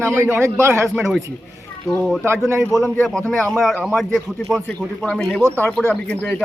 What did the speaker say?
আমি অনেকবার হ্যারাসমেন্ট হয়েছি, তো তার জন্য আমি বললাম যে প্রথমে আমার যে ক্ষতিপূরণ, সেই ক্ষতিপূরণ আমি নেব, তারপরে আমি কিন্তু এটা।